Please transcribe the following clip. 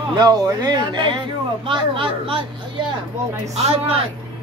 No, it ain't, man. Yeah, well, I saw it.